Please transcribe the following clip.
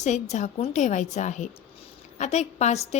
झाकून ठेवायचं आहे. आता एक 5 ते